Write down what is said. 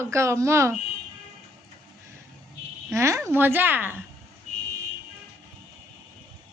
খাও আম্মু। হ্যাঁ, মজা।